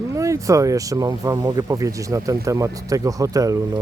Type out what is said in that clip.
No i co jeszcze wam mogę powiedzieć na ten temat tego hotelu? No.